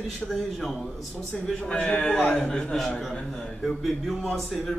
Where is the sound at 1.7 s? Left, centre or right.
Centre.